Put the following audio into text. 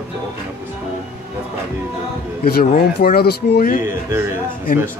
To open up a school. That's probably the Is there room for another school here? Yeah, there is. Especially.